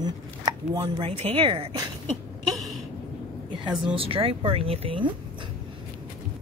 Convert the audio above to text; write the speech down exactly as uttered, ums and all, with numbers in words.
One right here. It has no stripe or anything.